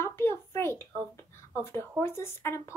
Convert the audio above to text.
Not be afraid of the horses and